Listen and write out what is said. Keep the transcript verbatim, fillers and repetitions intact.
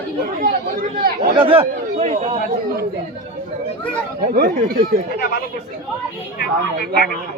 ঠিক আছে।